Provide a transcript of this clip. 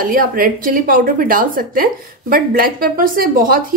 आप red chilli powder भी डाल सकते हैं, but black pepper से बहुत ही।